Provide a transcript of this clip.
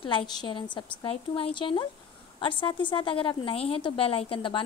Like, share and subscribe to my channel. और साथ ही साथ अगर आप नए हैं तो बेल आइकन दबाना।